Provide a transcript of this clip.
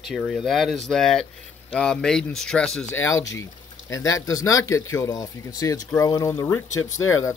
That is that Maiden's Tresses algae, and that does not get killed off. You can see it's growing on the root tips there.